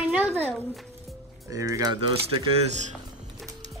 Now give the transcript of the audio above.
I know them. Here we got those stickers.